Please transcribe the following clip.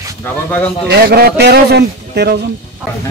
Rubber বাগান তো 11, 13 জন, 13 জন।